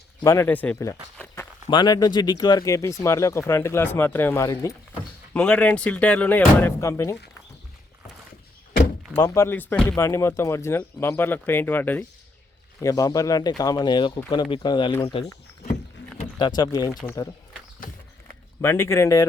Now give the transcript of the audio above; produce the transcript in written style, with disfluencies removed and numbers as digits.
Bonnet వేసే పిల్ల. Bonnet నుంచి డిక్కి వరకు ఏ పీస్ మారలే, ఒక ఫ్రంట్ గ్లాస్ మాత్రమే మారింది. ముంగట రెండు సిల్ టైర్లు ఉన్నాయి, MRF company. బంపర్లు ఇడిచిపెట్టి బండి మొత్తం ఒరిజినల్. బంపర్లకు పెయింట్ పడ్డది. ఇక బంపర్లు అంటే కామన్, ఏదో కుక్కనో బిక్కనో తలిగి ఉంటుంది, టచ్అప్ చేయించుకుంటారు. బండికి రెండు ఎయిర్.